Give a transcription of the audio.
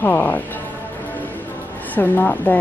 Pot. So not bad.